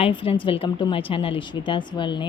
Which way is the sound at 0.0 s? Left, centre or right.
Left.